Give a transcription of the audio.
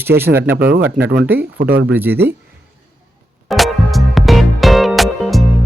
Station కట్టినప్పుడు కట్టినటువంటి foot over bridge ఇది.